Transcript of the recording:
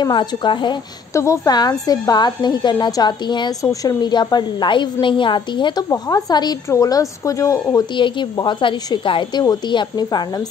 आ चुका है तो वो फैंस से बात नहीं करना चाहती हैं, सोशल मीडिया पर लाइव नहीं आती है। तो बहुत सारी ट्रोलर्स को जो होती है कि बहुत सारी शिकायतें होती है अपनी फैंडम।